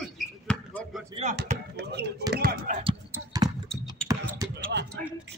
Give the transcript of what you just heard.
Good, good. Sige na.